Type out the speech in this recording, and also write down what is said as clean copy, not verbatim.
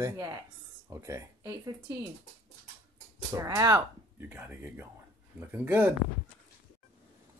Yes. Okay. 8:15. So they're out. You got to get going. Looking good.